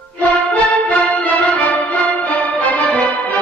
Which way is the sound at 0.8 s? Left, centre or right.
Left.